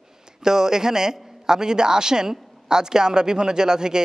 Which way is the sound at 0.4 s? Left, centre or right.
Centre.